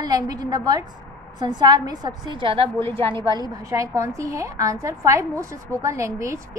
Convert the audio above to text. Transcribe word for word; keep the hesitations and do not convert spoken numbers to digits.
Language in the world. संसार में सबसे ज़्यादा बोले जाने वाली भाषाएं कौन सी हैं? Answer, five most spoken language.